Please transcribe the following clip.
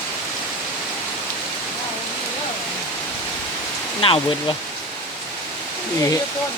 หนาวเบิดวะ อี